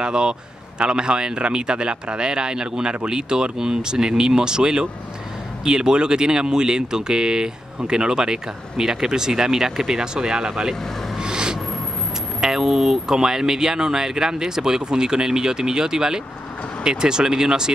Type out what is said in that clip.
A lo mejor en ramitas de las praderas, en algún arbolito, en el mismo suelo. Y el vuelo que tienen es muy lento, aunque no lo parezca. Mirad qué preciosidad, mirad qué pedazo de alas, ¿vale? Como es el mediano, no es el grande, se puede confundir con el milloti milloti, ¿vale? Este suele medir unos 7.